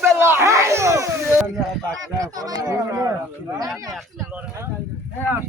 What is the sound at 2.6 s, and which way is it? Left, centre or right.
Speech, right.